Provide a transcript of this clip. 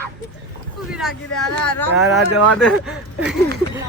ઊભી રાખી દે. યાર, આ જવા દે.